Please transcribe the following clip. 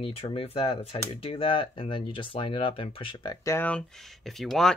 Need to remove that, that's how you do that, and then you just line it up and push it back down. If you want,